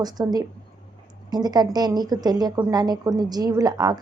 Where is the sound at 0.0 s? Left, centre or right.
Centre.